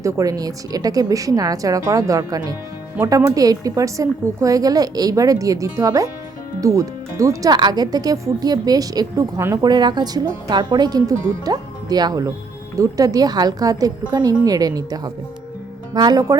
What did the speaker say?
করে নিয়েছি। এটাকে বেশি নাড়াচাড়া করার দরকার নেই। মোটামুটি 80% কুক হয়ে গেলে এইবারে দিয়ে দিতে হবে দুধ। দুধটা আগে থেকে ফুটিয়ে বেশ একটু ঘন করে রাখা ছিল, তারপরে কিন্তু দুধটা দেয়া হলো। দুধটা দিয়ে হালকা হাতে একটুখানি নেড়ে নিতে হবে ভালো করে।